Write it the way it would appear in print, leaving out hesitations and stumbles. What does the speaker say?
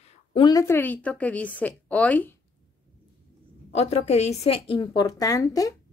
Un letrerito que dice hoy, otro que dice importante.